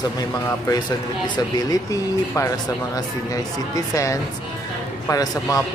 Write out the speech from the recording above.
Sa may mga person with disability, para sa mga senior citizens, para sa mga